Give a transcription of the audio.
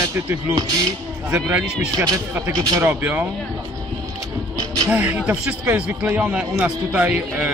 Tych ludzi, zebraliśmy świadectwa tego, co robią. I to wszystko jest wyklejone u nas tutaj.